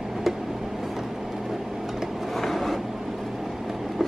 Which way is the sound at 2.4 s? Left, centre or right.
Centre.